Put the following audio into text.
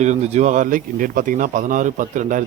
இருந்து ஜீவா கார்லிக். இந்த டேட் பார்த்தீங்கன்னா 16/10/2000.